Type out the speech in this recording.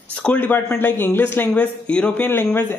School department like English language, European language.